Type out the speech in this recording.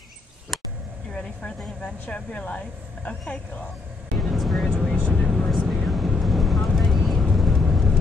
You ready for the adventure of your life? Okay, cool. It's graduation at Horace Mann. How many?